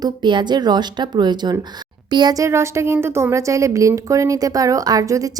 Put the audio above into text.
পেঁয়াজের রসটা প্রয়োজন। পেঁয়াজের রসটা কিন্তু তোমরা চাইলে ব্লেন্ড করে নিতে পারো, আর যদি